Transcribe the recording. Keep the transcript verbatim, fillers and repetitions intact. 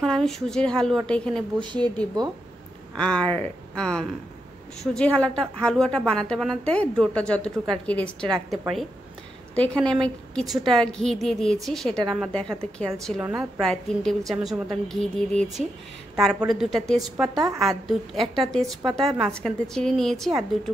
এখন আমি সুজির হালুয়াটা এখানে বসিয়ে দিব। আর সুজির হালুয়াটা হালুয়াটা বানাতে বানাতে ডোটা যতটুকু আর কি রেস্টে রাখতে পারি। তো এখানে আমি কিছুটা ঘি দিয়ে দিয়েছি, সেটার আমার দেখাতে খেয়াল ছিল না। প্রায় তিন টেবিল চামচের মতো আমি ঘি দিয়ে দিয়েছি। তারপরে দুটা তেজপাতা আর দু একটা তেজপাতা মাঝখান থেকে চিড়ে নিয়েছি আর দুটো।